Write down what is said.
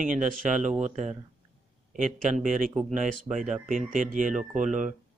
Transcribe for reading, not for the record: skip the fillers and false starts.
In the shallow water, it can be recognized by the painted yellow color.